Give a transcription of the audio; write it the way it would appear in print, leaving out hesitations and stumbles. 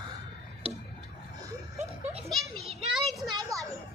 Excuse me, now it's my body.